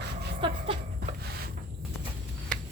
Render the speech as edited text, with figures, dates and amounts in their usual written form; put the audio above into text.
Stop, stop.